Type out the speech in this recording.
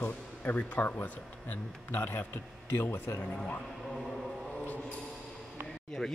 Coat every part with it and not have to deal with it anymore. Yeah.